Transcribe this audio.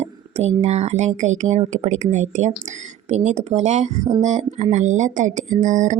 പിന്നെ അല്ലെങ്കിൽ കൈക്ക് ഇങ്ങനെ ഒട്ടിപ്പിടിക്കുന്നതായിട്ട്. പിന്നെ ഇതുപോലെ ഒന്ന് നല്ല തടി നേർ.